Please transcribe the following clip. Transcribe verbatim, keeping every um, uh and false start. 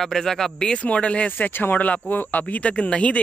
Brezza का base model है, इससे अच्छा मॉडल आपको अभी तक नहीं देखा।